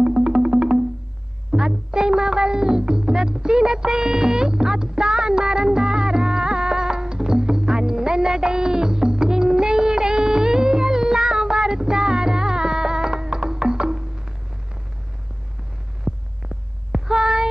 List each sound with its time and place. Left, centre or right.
0.0 s music: centre
16.0 s hum: centre